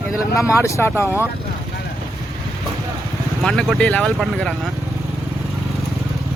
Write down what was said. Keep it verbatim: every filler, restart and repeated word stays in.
இதுல தான் மாடு ஸ்டார்ட் ஆகும். மண்ணு கொட்டி லெவல் பண்ணுக்கிறாங்க.